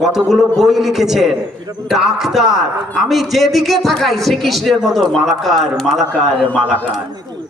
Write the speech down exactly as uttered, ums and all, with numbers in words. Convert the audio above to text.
কতগুলো বই লিখেছেন, ডাক্তার। আমি যেদিকে তাকাই শ্রীকৃষ্ণের মতো মালাকার মালাকার মালাকার।